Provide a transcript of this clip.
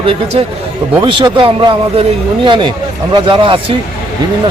রেখেছে। তো ভবিষ্যতে আমরা আমাদের এই ইউনিয়নে আমরা যারা আছি বিভিন্ন।